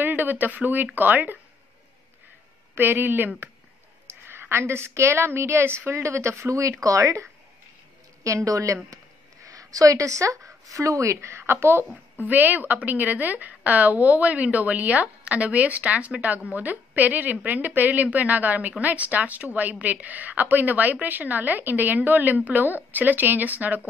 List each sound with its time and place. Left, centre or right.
0.0 s speech: right
2.8 s speech: right
4.3 s a woman's voice: right
5.9 s a woman's voice: right
9.9 s a woman's voice: right
12.2 s speech: right